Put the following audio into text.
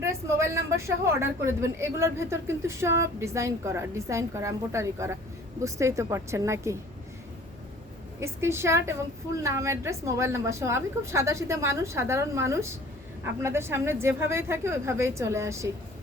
Address, mobile number সহ order করে দেবেন। এগুলোর ভেতর কিন্তু সব ডিজাইন করা, ডিজাইন করা, এমব্রয়ডারি করা, বুঝতেই তো পারছেন নাকি? স্ক্রিনশট এবং ফুল নাম, address, mobile number সহ। আমি খুব সাদাসিধা মানুষ, সাধারণ মানুষ, আপনাদের সামনে যেভাবেই থাকে ওইভাবেই চলে আসি।